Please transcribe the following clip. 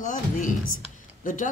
Love these. The